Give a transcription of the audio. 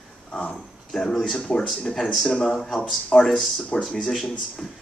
That really supports independent cinema, helps artists, supports musicians.